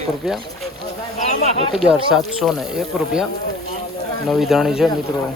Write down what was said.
રૂપિયા, 1701 રૂપિયા. નવી ધાણી છે મિત્રો.